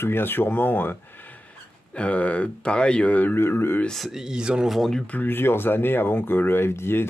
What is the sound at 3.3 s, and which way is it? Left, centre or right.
Speech, left.